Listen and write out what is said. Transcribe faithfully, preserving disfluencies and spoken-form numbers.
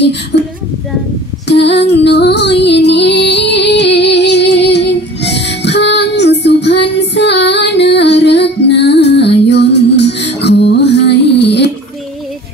รักจังช้างน้อยนี้ พังสุพรรณษาน่ารักน่ายน ขอให้ เอฟ ซี.